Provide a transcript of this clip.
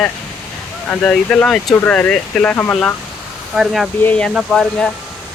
அந்த இதெல்லாம் வச்சு விட்றாரு, திலகமெல்லாம். பாருங்கள், அப்படியே என்ன பாருங்கள்.